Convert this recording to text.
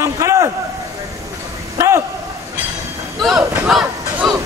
Kanan. Gerak.